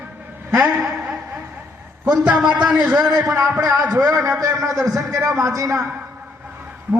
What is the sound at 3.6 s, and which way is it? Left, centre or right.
Speech, right.